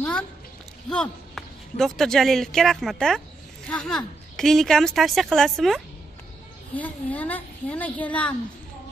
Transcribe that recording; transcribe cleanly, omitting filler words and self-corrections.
Zo'r. Doktor Jalilovga rahmat, a? Rahmat. Klinikamiz tavsiya qilasizmi? Yana kelamiz.